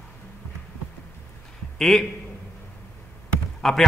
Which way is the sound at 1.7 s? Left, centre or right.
Centre.